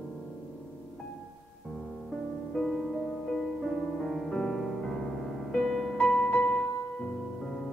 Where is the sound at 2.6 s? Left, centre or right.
Centre.